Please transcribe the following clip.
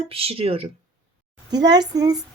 Pişiriyorum. Dilerseniz.